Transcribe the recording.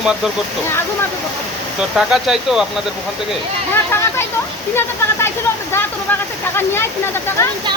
মারধর করতো? হ্যাঁ, আগু মারধর করতো। তো টাকা চাইতো আপনাদের ওখান থেকে? হ্যাঁ, টাকা চাইতো, 3000 টাকা চাইছিল। যা তোর বাবার কাছে টাকা নিয়ে আয়, 3000 টাকা।